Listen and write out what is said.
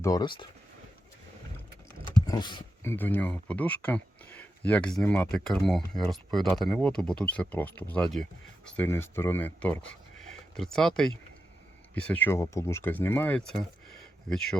Дорест. Ось до нього подушка. Як знімати кермо, я розповідати не буду, бо тут все просто. Ззаді з тильної сторони торкс 30, після чого подушка знімається, від чого.